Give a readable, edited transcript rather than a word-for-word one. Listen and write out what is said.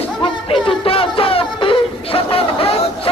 মুক্তিযুদ্ধ সফল হোক।